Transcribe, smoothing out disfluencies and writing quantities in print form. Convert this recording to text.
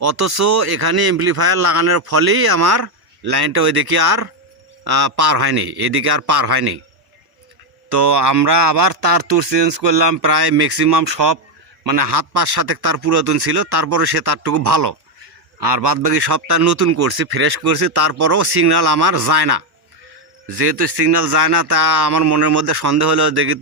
অথচ এখানে এমপ্লিফায়ার লাগানোর ফলেই আমার লাইনটা ওইদিকে আর পার হয়নি, এদিকে আর পার হয়নি। তো আমরা আবার তার তুর চেঞ্জ করলাম, প্রায় ম্যাক্সিমাম সব মানে হাত পাঁচ সাথে তার পুরাতন ছিল, তারপরে সে তারটুকু ভালো, আর বাদবাকি সব তার নতুন করছি, ফ্রেশ করছি, তারপরেও সিগন্যাল আমার যায় না। যেহেতু সিগন্যাল যায় না, তা আমার মনের মধ্যে সন্দেহ হলো, দেখি।